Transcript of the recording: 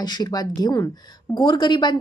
आशीर्वाद घेऊन गोरगरिबांच्या.